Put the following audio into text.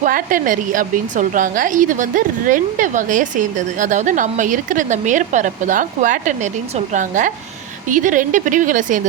Quaternary அப்படின்னு சொல்கிறாங்க. இது வந்து ரெண்டு வகையை சேர்ந்தது. அதாவது நம்ம இருக்கிற இந்த மேற்பரப்பு தான் குவாட்டர்னரின்னு சொல்கிறாங்க. இது ரெண்டு பிரிவுகளை சேர்ந்தது.